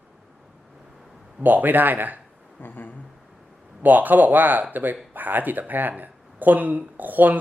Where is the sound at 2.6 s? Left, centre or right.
Left.